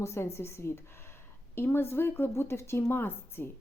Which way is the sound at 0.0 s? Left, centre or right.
Left.